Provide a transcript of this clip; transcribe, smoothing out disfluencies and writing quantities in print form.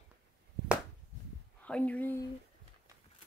Hungry.